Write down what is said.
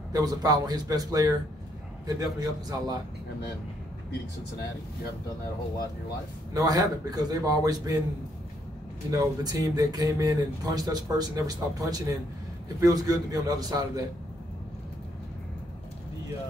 There was a foul on his best player. That definitely helped us out a lot. And then beating Cincinnati. You haven't done that a whole lot in your life. No, I haven't, because they've always been, the team that came in and punched us first and never stopped punching, and it feels good to be on the other side of that. The